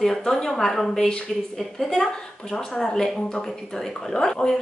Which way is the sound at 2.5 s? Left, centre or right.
Centre.